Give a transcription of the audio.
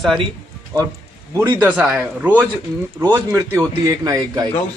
सारी और बुरी दशा है, रोज रोज मृत्यु होती है एक ना एक गाय की।